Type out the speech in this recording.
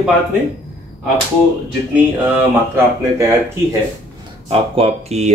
बाद में आपको जितनी मात्रा आपने तैयार की है, आपको आपकी।